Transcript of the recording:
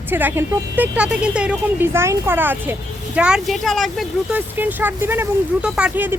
দেখেন, প্রত্যেকটাতে কিন্তু এরকম ডিজাইন করা আছে। যার যেটা লাগবে দ্রুত স্ক্রিনশট দিবেন এবং দ্রুত পাঠিয়ে দিবেন।